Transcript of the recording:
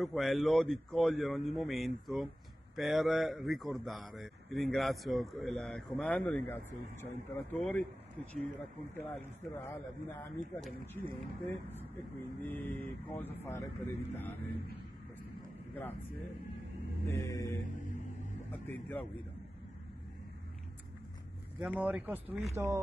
Quello di cogliere ogni momento per ricordare. Ringrazio il comando, ringrazio l'ufficiale Imperatori che ci racconterà e illustrerà la dinamica dell'incidente e quindi cosa fare per evitare queste cose. Grazie e attenti alla guida. Abbiamo ricostruito